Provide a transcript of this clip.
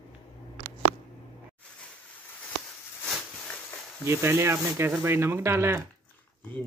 ये पहले आपने कैसर भाई नमक डाला है।